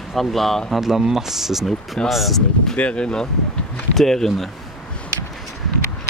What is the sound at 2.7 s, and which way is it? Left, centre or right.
Speech, left.